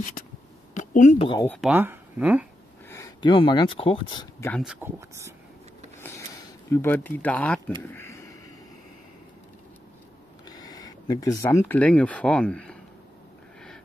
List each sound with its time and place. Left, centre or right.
0.7 s speech: left
1.5 s speech: centre
2.9 s speech: centre
4.5 s speech: centre
5.9 s a sound: centre
6.7 s speech: centre
7.9 s a sound: centre
10.4 s speech: centre